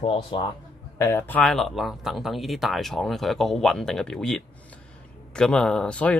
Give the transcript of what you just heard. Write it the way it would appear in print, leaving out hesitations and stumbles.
Cross 啦、Pilot 啦等等呢啲大廠咧，佢一個好穩定嘅表現。咁啊，所以。